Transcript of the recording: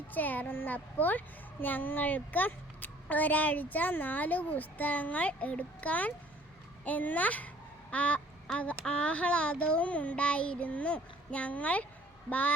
ചേർന്നപ്പോൾ ഞങ്ങൾക്ക് ഒരാഴ്ച 4 പുസ്തകങ്ങൾ എടുക്കാൻ എന്ന ആഹ്ലാദവുമുണ്ടായിരുന്നു. ഞങ്ങൾ.